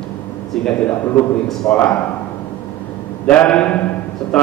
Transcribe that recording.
Sehingga tidak perlu pergi ke sekolah. Dan setelah